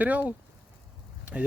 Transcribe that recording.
Матеріал.